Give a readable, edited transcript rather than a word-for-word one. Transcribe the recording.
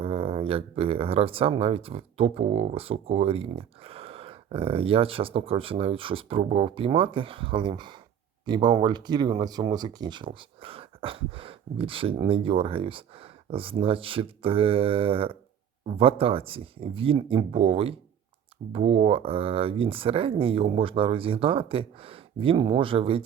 якби, гравцям навіть топового високого рівня. Я, чесно кажучи, навіть щось пробував піймати, але піймав Валькірію, на цьому закінчилось. Більше не дергаюсь. Значить, в атаці він імбовий, бо він середній, його можна розігнати, він може.